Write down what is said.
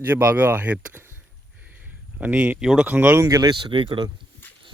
जे बागा आहेत आणि एवढं खंगाळून गेलं आहे सगळीकडं.